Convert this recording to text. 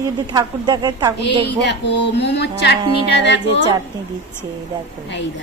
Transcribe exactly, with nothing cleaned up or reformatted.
যদি ঠাকুর দেখায়, ঠাকুর এই দেখবো। দেখো মোমোর চাটনিটা। হ্যাঁ, এই যে দেখো। চাটনি দিচ্ছে, দেখো। এই।